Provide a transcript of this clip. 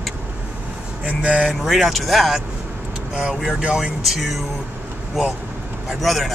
And then right after that, we are going to, well, my brother and